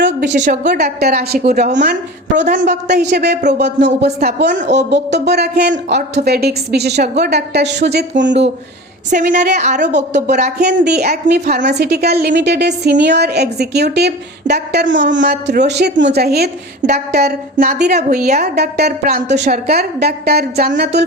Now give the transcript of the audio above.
রোগ বিশেষজ্ঞ ডাক্তার আশিকুর রহমান। প্রধান বক্তা হিসেবে প্রবন্ধ উপস্থাপন ও বক্তব্য রাখেন অর্থোপেডিক্স বিশেষজ্ঞ ডাক্তার সুজিত কুণ্ডু। সেমিনারে আরও বক্তব্য রাখেন দি অ্যাকমি ফার্মাসিউটিক্যাল লিমিটেডের senior executive doctor Mohammad Rashid Mujahid, doctor Nadira Bhuiyan, doctor Pranto Sarkar, doctor Jannatul.